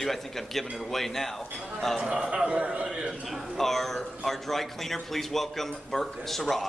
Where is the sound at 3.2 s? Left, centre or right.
Centre.